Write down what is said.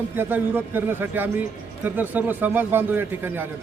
त्याचा विरोध करण्यासाठी आम्ही खरं तर सर्व समाज बांधव या ठिकाणी आलेलो आहे.